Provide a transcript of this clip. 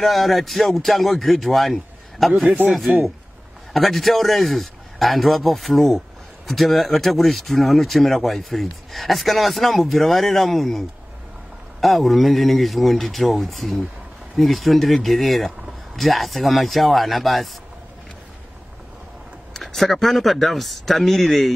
Raticha kutanga grade 1 up to form 4 akatitaurira izvozvo, handovapa floor kuti vatakure chitunha, vanochemera kuHighfields. Asi kana vasina mbobvira varera munhu, hurumende inenge ichingondiitirawo utsinye, inenge ichitondiregerera kuti saka machawa haana basa. Saka pano paDoves tamirirei?